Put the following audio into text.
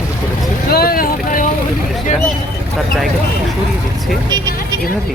শুরু করেছে। প্রত্যেকটা গাড়িকে পুলিশরা তার জায়গা থেকে সরিয়ে দিচ্ছে। এভাবেই।